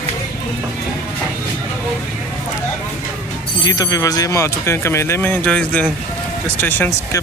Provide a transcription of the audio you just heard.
जी तो व्यूअर्स, हम आ चुके हैं कमेले में, जो इस स्टेशन के।